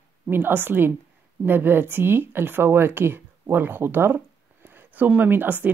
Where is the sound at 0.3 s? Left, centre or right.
Right.